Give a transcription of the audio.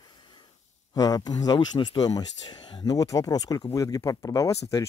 Завышенную стоимость. Ну вот вопрос, сколько будет гепард продаваться вторичном.